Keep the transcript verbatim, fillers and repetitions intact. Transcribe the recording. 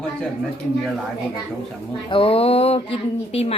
เส้นแล้วกินเบียร์หลายคนกับสองสามมื้อ โอ้กินปีใหม่